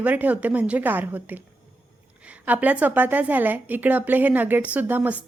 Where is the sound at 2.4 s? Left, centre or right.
Right.